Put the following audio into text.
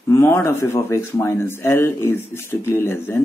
Mod of f of x minus L is strictly less than